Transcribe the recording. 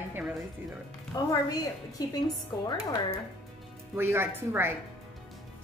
You can't really see the. Oh, are we keeping score or? Well, you got two right.